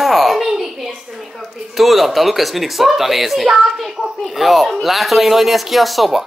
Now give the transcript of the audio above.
Én mindig néztem, mikor pici. Tudom, te a Lucas mindig szokta nézni. Játékok még Jó, látod megint, hogy néz ki a szoba?